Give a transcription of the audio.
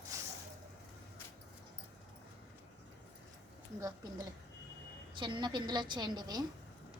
ఇంకో పిందులు, చిన్న పిందులు వచ్చాయండి ఇవి.